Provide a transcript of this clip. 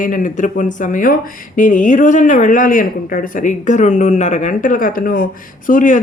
నిద్రపోని సమయం, నేను ఈ రోజన్నా వెళ్ళాలి అనుకుంటాడు. సరిగ్గా 2:30 గంటలకు అతను సూర్యోదయం.